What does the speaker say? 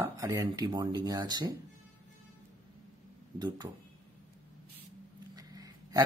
আর anti বন্ডিংয়ে আছে দুটো।